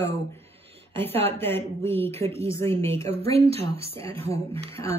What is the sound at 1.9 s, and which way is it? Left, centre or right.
Speech, centre.